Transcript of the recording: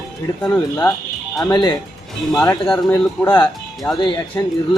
ಹಿಡಿತನೂ ಇಲ್ಲ. ಆಮೇಲೆ ಈ ಮಾರಾಟಗಾರರ ಮೇಲೂ ಕೂಡ ಯಾವುದೇ ಆ್ಯಕ್ಷನ್.